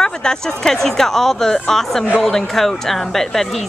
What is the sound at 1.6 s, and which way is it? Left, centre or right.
Speech, centre.